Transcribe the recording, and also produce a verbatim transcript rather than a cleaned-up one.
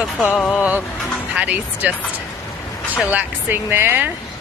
Beautiful. Paddy's just chillaxing there.